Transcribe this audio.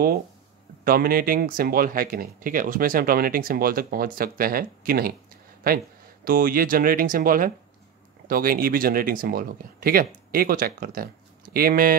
वो terminating symbol है कि नहीं, ठीक है, उसमें से हम टर्मिनेटिंग सिंबल तक पहुंच सकते हैं कि नहीं, फाइन। तो ये जनरेटिंग सिंबल है, तो अगेन ये भी जनरेटिंग सिंबल हो गया, ठीक है। ए को चेक करते हैं, ए में।